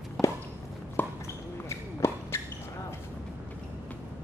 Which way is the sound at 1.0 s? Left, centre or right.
Left.